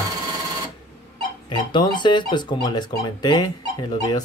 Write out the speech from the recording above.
Entonces, pues como les comenté en los videos